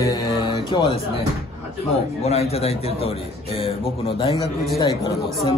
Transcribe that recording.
今日はですね、もうご覧いただいている通り、僕の大学時代からの先